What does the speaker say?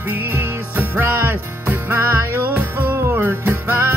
Be surprised if my old Ford could find.